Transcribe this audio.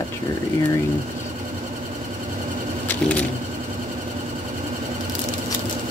Got your earrings. Cool.